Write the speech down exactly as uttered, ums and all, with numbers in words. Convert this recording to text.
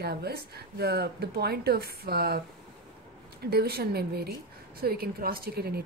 Hours. The, the point of uh, division may vary, so you can cross check it any.